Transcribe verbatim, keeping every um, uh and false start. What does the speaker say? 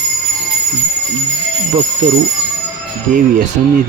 ಭಕ್ತರು ದೇವಿಯ ಸನ್ನಿಧಿ.